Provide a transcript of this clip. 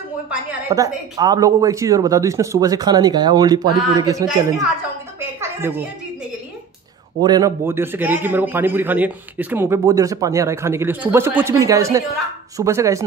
मुंह में पानी आ रहा है। पता है आप लोगों को एक चीज और बता दूं, इसने सुबह से खाना नहीं खाया, ओनली पानी पूरी के इसमें चैलेंज। हार जाऊंगी तो पेट खाली होना चाहिए जीतने के लिए। और है ना बहुत देर से कह रही है कि मेरे को पानी पूरी खानी है, इसके मुंह पे बहुत देर से पानी आ रहा है खाने के लिए। सुबह से कुछ भी नहीं खाया इसने, सुबह से गाइस।